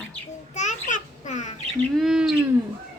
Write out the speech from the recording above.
হুম।